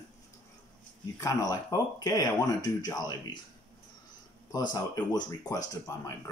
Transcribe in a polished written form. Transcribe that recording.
You kind of like, okay, I want to do Jollibee. Plus, it was requested by my